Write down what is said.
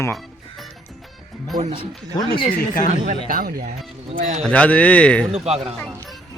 அதாவது பொண்ணு பாக்குறாங்களா?